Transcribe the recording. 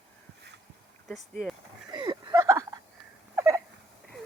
Tasty.